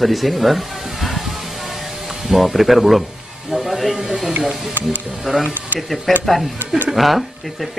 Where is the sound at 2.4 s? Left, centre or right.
Centre.